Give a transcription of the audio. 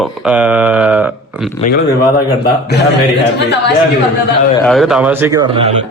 നിങ്ങൾ വിവാദം കണ്ട, വെരി ഹാപ്പി. അവര് തമാശക്ക് പറഞ്ഞതാണ്.